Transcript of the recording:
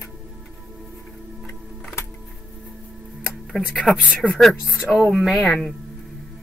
Prince of Cups reversed. Oh, man.